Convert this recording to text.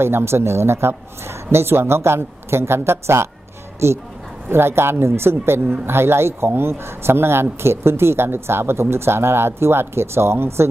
ไปนำเสนอนะครับ ในส่วนของการแข่งขันทักษะ อีกรายการหนึ่งซึ่งเป็นไฮไลท์ของสำนักงานเขตพื้นที่การศึกษาประถมศึกษานราธิวาสเขต 2 ซึ่ง